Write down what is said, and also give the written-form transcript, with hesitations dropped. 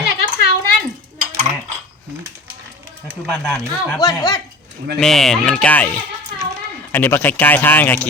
ແລ້ວກັບເຂົ້ານັ້ນ แม่ นั่นคือบ้านด่านนี่ อ้าว อ้วน อ้วน แม่น มันใกล้ อันนี้บ่ใกล้ๆ ทางกะ